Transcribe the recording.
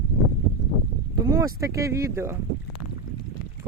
Тому ось таке відео.